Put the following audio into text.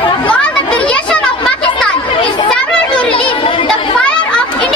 All the creation of Pakistan is several to relieve the fire of.